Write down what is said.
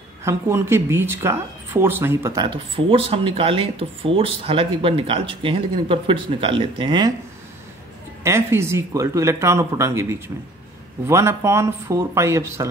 हमको उनके बीच का फोर्स नहीं पता है। तो फोर्स हम निकालें तो फोर्स हालांकि एक बार निकाल चुके हैं, लेकिन एक बार फिर से निकाल लेते हैं। F is equal to electron और प्रोटॉन के बीच में 1/4 पाई।